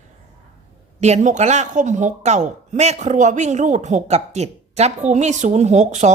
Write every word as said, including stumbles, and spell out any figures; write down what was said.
เดือนมกราคมหกเก้าแม่ครัววิ่งรูด หก กับ เจ็ด จับคู่มี ศูนย์ หก สอง